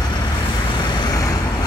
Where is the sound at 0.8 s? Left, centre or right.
Left.